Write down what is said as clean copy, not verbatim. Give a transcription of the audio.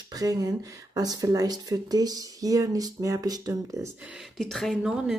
Sprengen, was vielleicht für dich hier nicht mehr bestimmt ist. Die drei Nornen.